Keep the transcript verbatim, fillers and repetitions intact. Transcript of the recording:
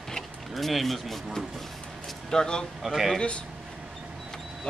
Your name is MacGruber. Dark Lo- Okay. Dark Lucas?